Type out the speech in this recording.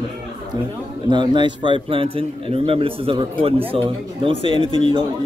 Now, nice fried plantain. And remember, this is a recording, so don't say anything you don't.